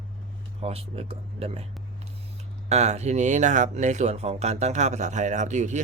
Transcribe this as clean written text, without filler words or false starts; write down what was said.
Pause ไว้ก่อนได้ไหม ทีนี้นะครับในส่วนของการตั้งค่าภาษาไทยนะครับ จะอยู่ที่